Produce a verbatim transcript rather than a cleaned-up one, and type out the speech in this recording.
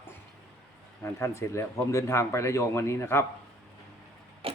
งานท่านเสร็จแล้วผมเดินทางไประยองวันนี้นะครับ